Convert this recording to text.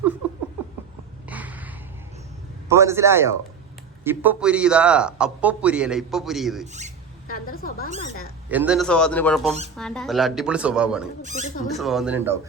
ഇപ്പൊ മനസ്സിലായോ? ഇപ്പൊ പുരിയതാ, അപ്പൊ പുരിയല്ല, ഇപ്പൊ പുരിയത്. എന്തെന്റെ സ്വഭാവത്തിന് കുഴപ്പം? നല്ല അടിപൊളി സ്വഭാവമാണ്. എന്റെ സ്വഭാവം തന്നെ ഉണ്ടാവും.